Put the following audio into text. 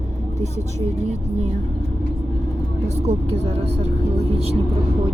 Тисячолітні розкопки зараз археологічні проходять.